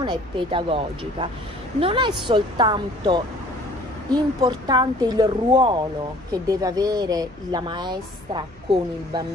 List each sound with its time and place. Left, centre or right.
0.0 s speech: centre